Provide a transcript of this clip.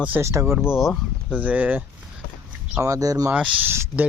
চেষ্টা করব যে আমাদের মাস।